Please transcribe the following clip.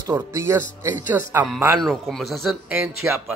Tortillas hechas a mano, como se hacen en Chiapas.